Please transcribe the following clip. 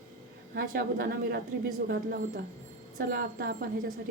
हा साबुदाणा मी रात्री भिजू घातला होता. चला आता आपण ह्याच्यासाठी.